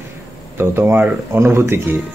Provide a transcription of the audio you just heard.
তো তোমার অনুভূতি কি?